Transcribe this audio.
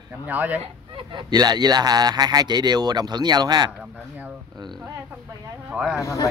Nhầm nhỏ vậy. Vậy là hai chị đều đồng thuận với nhau luôn ha. Đồng thuận nhau luôn. Ừ. Khỏi ai phân bì ai hết. Khỏi ai phân bì.